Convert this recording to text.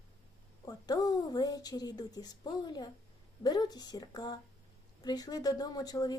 Ото ввечері йдуть із поля, беруть і сірка. Прийшли додому чоловік.